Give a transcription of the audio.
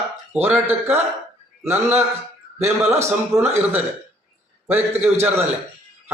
ಹೋರಾಟಕ್ಕೆ ನನ್ನ ಬೆಂಬಲ ಸಂಪೂರ್ಣ ಇರ್ತದೆ ವೈಯಕ್ತಿಕ ವಿಚಾರದಲ್ಲಿ.